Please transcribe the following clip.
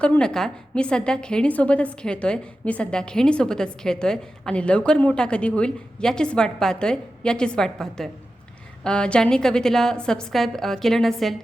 करू नका, मी सध्या खेळणीसोबतच खेळतोय, मी सध्या खेळणीसोबतच खेळतोय आणि लवकर मोठा कधी होईल याचीच वाट पाहतोय, याचीच वाट पाहतोय. ज्यांनी कवितेला सबस्क्राईब केलं नसेल.